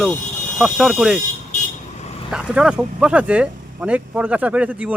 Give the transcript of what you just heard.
সরসর করে। গাছে চড়া অভ্যাস আছে, অনেক পরগাছা পেরেছে জীবন।